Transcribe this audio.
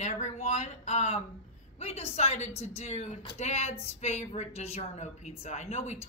Everyone, we decided to do Dad's favorite DiGiorno pizza. I know we